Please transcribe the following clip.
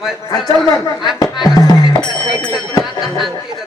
आणि चल मग. आमच्या मागं.